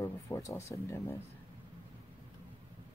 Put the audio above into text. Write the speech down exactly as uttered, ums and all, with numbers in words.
Before it's all said and done with.